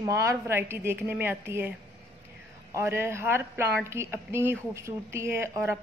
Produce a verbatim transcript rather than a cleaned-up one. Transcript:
शुमार वैरायटी देखने में आती है और हर प्लांट की अपनी ही खूबसूरती है और।